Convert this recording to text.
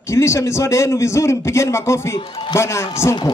Kilisha miswada yenu vizuri, mpigeni makofi Bwana Sonko.